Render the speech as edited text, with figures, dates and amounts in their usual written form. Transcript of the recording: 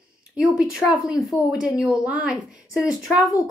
You'll be traveling forward in your life. So there's travel